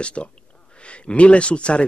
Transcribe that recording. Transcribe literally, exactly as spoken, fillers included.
Mile su carevi.